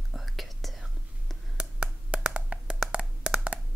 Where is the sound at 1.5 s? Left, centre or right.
Centre.